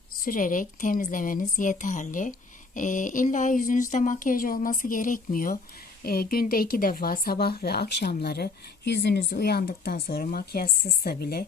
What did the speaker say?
Sürerek temizlemeniz yeterli. İlla yüzünüzde makyaj olması gerekmiyor. Günde iki defa sabah ve akşamları yüzünüzü uyandıktan sonra makyajsızsa bile.